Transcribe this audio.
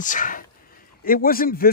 It wasn't visible.